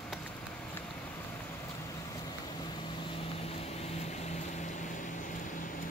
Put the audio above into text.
(no speech)